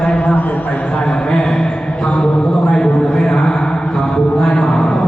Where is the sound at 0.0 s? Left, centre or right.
Left.